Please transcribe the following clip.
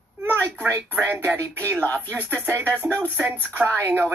My great-granddaddy Pilaf used to say there's no sense crying over.